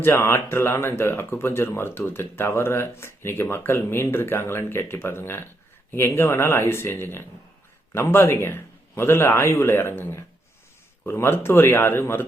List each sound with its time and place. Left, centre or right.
0.0 s speech: left